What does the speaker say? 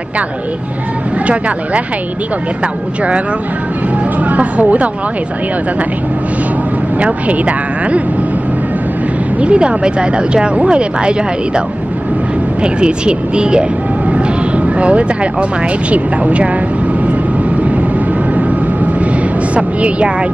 隔離，再隔離咧係呢個嘅豆漿咯。哇，好凍咯！其實呢度真係有皮蛋。咦？呢度係咪就係豆漿？哦，佢哋擺咗喺呢度。平時前啲嘅。好，就係我買甜豆漿。12月22。